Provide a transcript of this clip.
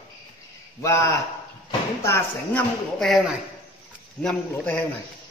Và chúng ta sẽ ngâm cái lỗ tai heo này, ngâm cái lỗ tai heo này.